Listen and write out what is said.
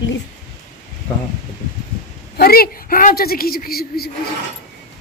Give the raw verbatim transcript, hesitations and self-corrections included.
Please. कहाँ? अरे हाँ चाचा, खींचो खींचो खींचो खींचो।